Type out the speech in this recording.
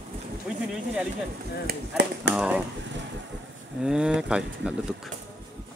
Aw e khai nalh lutuk.